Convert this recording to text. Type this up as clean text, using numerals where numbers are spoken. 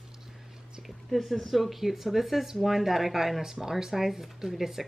This is so cute. So this is one that I got in a smaller size, 3 to 6